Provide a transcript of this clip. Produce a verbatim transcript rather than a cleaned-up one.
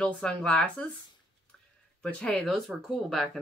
Sunglasses, which, hey, those were cool back in